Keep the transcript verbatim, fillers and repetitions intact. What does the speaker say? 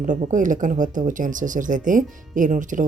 ಬಿಡಬೇಕು, ಇಲ್ಲಕಂದ್ರೆ ಹೊತ್ತು ಹೋಗೋ ಚಾನ್ಸಸ್ ಇರ್ತೈತಿ. ಈಗ ನೋಡಿ, ಚಲೋ.